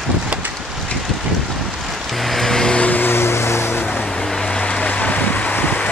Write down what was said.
(no speech)